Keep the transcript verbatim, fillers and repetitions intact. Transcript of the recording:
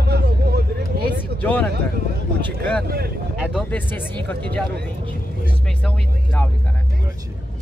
Esse Jonathan, o Ticano, é dono D C cinco aqui de aro vinte, suspensão hidráulica, né?